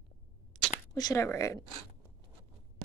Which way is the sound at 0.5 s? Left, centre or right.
Centre.